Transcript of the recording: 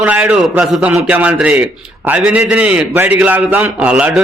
నాయుడు ప్రస్తుత ముఖ్యమంత్రి. అవినీతిని బయటికి లాగుతాం, లడ్డు.